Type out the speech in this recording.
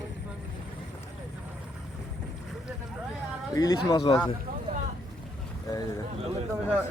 ইলিশ মাছও আছে। এই যে দেখেন।